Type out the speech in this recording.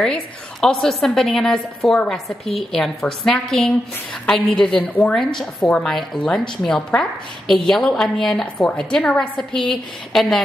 Also some bananas for a recipe and for snacking. I needed an orange for my lunch meal prep, a yellow onion for a dinner recipe, and then